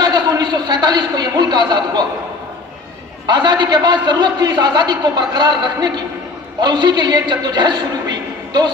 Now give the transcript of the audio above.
अगस्त 1947 को यह मुल्क आजाद हुआ। आजादी के बाद जरूरत थी इस आजादी को बरकरार रखने की और उसी के लिए जद्दोजहद शुरू हुई। दो।